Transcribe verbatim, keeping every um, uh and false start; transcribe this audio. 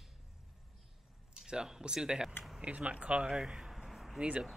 So we'll see what they have. Here's my car. It needs a